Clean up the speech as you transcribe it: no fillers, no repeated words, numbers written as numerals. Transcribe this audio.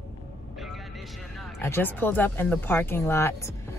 I just pulled up in the parking lot.